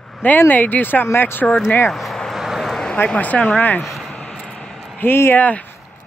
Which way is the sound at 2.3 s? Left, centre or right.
Centre.